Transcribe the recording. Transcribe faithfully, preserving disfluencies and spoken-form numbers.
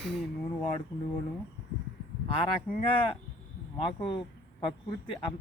నూనె వాడుకునే వాళ్ళము. ఆ రకంగా మాకు ప్రకృతి.